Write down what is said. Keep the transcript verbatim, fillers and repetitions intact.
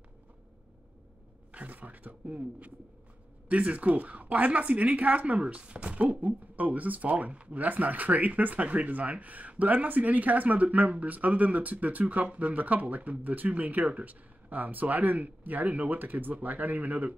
Kind of hard to tell. Ooh, this is cool. Oh, I have not seen any cast members. Oh, ooh, oh, this is falling. That's not great. That's not great design. But I've not seen any cast mem- members other than the two, the two couple, than the couple, like the, the two main characters. Um, so I didn't, yeah, I didn't know what the kids looked like. I didn't even know that.